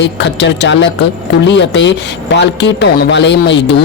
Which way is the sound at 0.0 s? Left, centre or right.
Left.